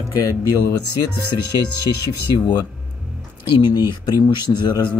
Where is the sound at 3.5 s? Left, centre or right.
Left.